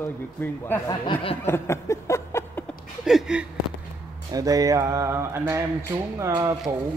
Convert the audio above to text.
Vượt biên hoài là được. Thì anh em xuống phụ.